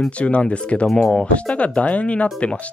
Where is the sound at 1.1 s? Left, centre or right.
Left.